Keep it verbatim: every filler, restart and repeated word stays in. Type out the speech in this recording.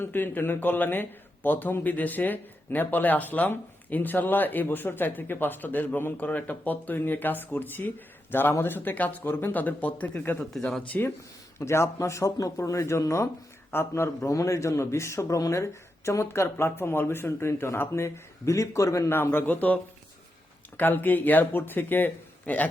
টুইন্টনের কল্যাণে প্রথম বিদেশে নেপালে আসলাম। ইনশাল্লাহ এই বছর চার থেকে পাঁচটা দেশ ভ্রমণ করার একটা প্রত্যয় নিয়ে কাজ করছি। যারা আমাদের সাথে কাজ করবেন, তাদের প্রত্যেকের কাছে জানাচ্ছি যে আপনার স্বপ্ন পূরণের জন্য, আপনার ভ্রমণের জন্য, বিশ্ব ভ্রমণের চমৎকার প্ল্যাটফর্ম অল মিশন টুইন্টন। আপনি বিলিভ করবেন না, আমরা গত কালকে এয়ারপোর্ট থেকে।